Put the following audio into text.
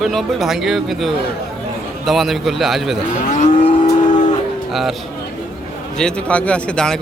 90 ভাঙ্গেও কিন্তু দামাদামি করলে আসবে দর্শক। আর যেহেতু কাকু আজকে দাঁড়ে।